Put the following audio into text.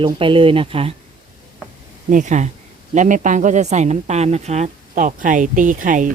ลงไปเลยนะคะ นี่ค่ะ และแม่ปางก็จะใส่น้ำตาลนะคะตอกไข่ตีไข่